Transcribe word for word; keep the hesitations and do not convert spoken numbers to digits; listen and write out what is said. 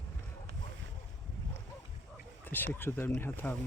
Teşekkür ederim Nihat abi.